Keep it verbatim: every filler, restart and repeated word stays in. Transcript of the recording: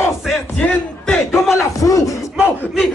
Se siente, yo no la fumo ni.